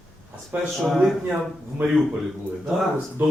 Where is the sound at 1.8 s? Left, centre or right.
Right.